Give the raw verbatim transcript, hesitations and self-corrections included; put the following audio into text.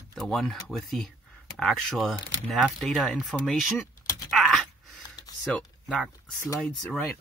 The one with the actual nav data information. Ah! So that slides right.